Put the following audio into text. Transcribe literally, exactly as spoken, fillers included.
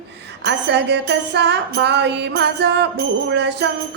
असा ग कसा बाई माझा भोळा शंकर.